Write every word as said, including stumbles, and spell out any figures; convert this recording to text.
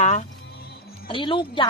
อันนี้ลูกใหญ่